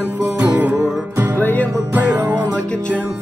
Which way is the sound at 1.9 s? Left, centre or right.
Right.